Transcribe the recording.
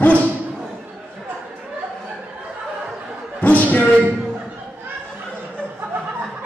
Push. Push, Gary.